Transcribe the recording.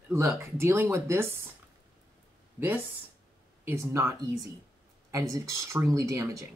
Look, dealing with this is not easy and is extremely damaging.